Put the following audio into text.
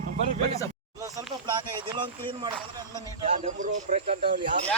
ಸ್ವಲ್ಪ ಬ್ಲಾಕ್ ಆಗಿದೆ, ಇಲ್ಲೊಂದು ಕ್ಲೀನ್ ಮಾಡಿದ್ರೆ ಎಲ್ಲ ನೀಟ್. ಪ್ರೆಸಿಡೆಂಟ್.